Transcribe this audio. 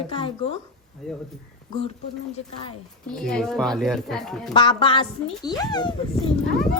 काय गो? घोडपत म्हणजे काय? ते पाले. बाबा असनी.